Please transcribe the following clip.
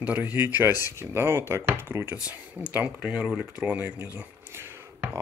Дорогие часики, да, вот так вот крутятся. Там, к примеру, электроны внизу.